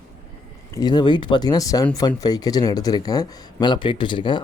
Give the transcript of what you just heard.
இது வெயிட் பார்த்தீங்கன்னா 7.5 kg நான் எடுத்திருக்கேன். மேலே பிளேட் வச்சுருக்கேன்.